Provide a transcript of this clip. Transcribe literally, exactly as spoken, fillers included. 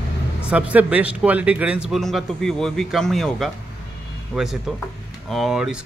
सबसे best quality grains बोलूँगा तो भी वो भी कम ही होगा वैसे तो। और इस।